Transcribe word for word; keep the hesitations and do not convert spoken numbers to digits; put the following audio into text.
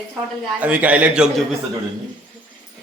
మీకు highlight joke చూపిస్తా చూడండి.